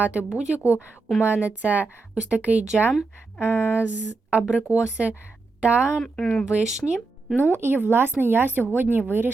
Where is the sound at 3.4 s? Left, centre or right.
Left.